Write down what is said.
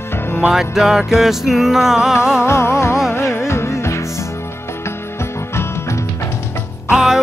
My darkest nights. I